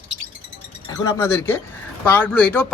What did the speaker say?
এখন আপনাদেরকে পার ব্লু, এটাও।